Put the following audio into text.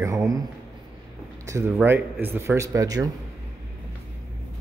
Home. To the right is the first bedroom.